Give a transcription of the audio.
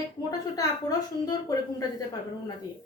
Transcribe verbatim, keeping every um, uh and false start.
মোটা সোটা আপুরাও সুন্দর করে ঘুমটা দিতে পারবেন ওড়না দিয়ে।